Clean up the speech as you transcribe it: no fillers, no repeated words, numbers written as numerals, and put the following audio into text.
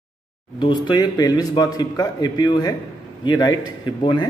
दोस्तों ये pelvis bath hip का APU है, ये right hip bone है।